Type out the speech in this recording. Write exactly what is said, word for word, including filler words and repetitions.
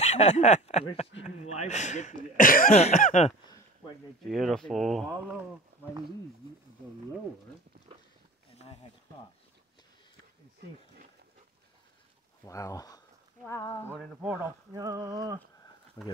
Risking life to get to the other. When they just had to Beautiful. follow my lead and go lower, and I had crossed in safety. Wow. Wow. Going in the portal. No. Look at